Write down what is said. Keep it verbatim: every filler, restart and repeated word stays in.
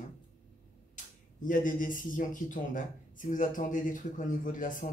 Il y a des décisions qui tombent. Hein. Si vous attendez des trucs au niveau de la santé,